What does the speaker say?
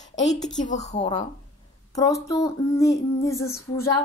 Ей, такива хора просто не заслужават.